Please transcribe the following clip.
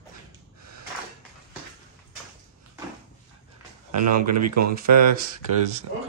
I know I'm gonna be going fast because